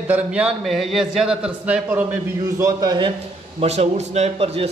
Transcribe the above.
दरमियान में है। ये ज़्यादातर स्नाइपरों में भी यूज़ होता है, मशहूर स्नाइपर।